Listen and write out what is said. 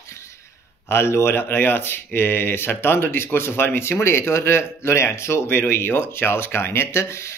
Allora, ragazzi, saltando il discorso Farming Simulator, Lorenzo, ovvero io, ciao Skynet,